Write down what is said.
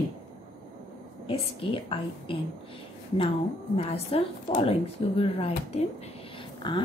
S-K-I-N. Now match the following. You will write them.